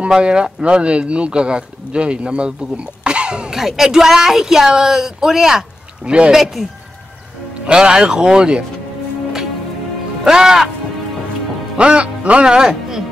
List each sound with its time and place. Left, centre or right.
0.1 s speech: centre
3.5 s a woman's voice: centre
7.6 s a woman's voice: centre
10.2 s a woman's voice: centre
11.7 s speech: centre